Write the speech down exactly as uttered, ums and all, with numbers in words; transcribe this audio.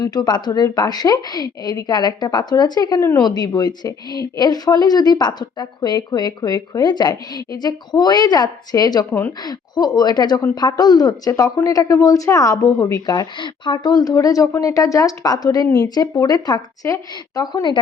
দুটো পাথরের পাশে এদিকে আর একটা পাথর আছে, এখানে নদী বইছে। এর ফলে যদি পাথরটা ক্ষয়ে ক্ষয়ে ক্ষয়ে ক্ষয়ে যায়, এই যে ক্ষয়ে যাচ্ছে যখন, এটা যখন ফাটল ধরছে তখন এটাকে বলছে আবহবিকার। ফাটল ধরে যখন এটা জাস্ট পাথরের নিচে পড়ে থাকছে তখন এটা।